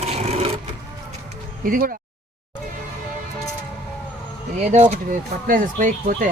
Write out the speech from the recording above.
ఇది కూడా ఏదో ఒకటి ఫర్టిలైజర్స్ పోయకపోతే.